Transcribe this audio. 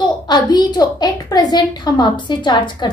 तो अभी जो एट प्रेजेंट हम आपसे चार्ज करते